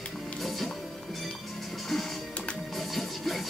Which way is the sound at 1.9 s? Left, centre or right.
Centre.